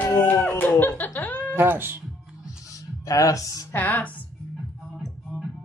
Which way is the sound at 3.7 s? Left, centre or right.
Left.